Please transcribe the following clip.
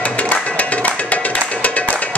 (no speech)